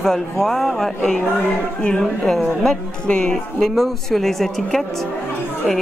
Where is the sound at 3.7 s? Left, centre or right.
Centre.